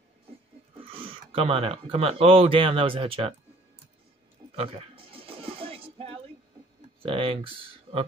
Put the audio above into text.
Come on out. Come on. Oh, damn, that was a headshot. Okay. Thanks, Pally. Thanks.